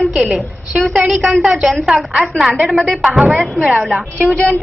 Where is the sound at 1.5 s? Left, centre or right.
Right.